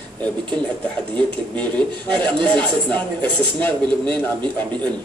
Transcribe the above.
بكل هالتحديات الكبيرة. نزل ستنا الاستثمار بلبنان عم بيقل.